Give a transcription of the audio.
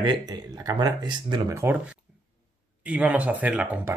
Que la cámara es de lo mejor. Y vamos a hacer la comparación.